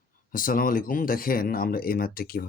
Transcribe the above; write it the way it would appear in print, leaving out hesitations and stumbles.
আসসালামু আলাইকুম। দেখেন আমরা এই ম্যাথটা কীভাবে।